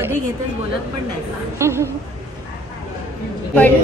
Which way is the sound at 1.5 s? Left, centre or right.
Centre.